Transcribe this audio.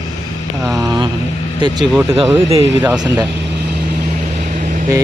Thechikottukavu ദേവിദാസന്റെ.